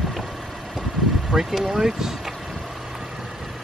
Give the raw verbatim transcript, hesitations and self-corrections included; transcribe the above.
Braking lights.